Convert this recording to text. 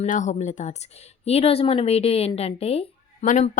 నా homely thoughts. ఈరోజు మన వీడియో ఏంటంటే, మనం